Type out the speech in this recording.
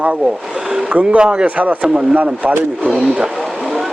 하고 건강하게 살았으면 나는 바람이 그겁니다.